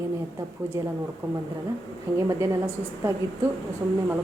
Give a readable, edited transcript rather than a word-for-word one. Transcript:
ಏನು ಎತ್ತ ಪೂಜೆ ಎಲ್ಲ ನೋಡ್ಕೊಂಬಂದ್ರಲ್ಲ, ಹಾಗೆ ಮಧ್ಯಾಹ್ನ ಎಲ್ಲ ಸುಸ್ತಾಗಿತ್ತು, ಸುಮ್ಮನೆ.